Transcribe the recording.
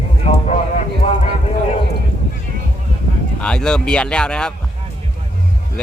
เริ่มเบียดแล้วนะครับ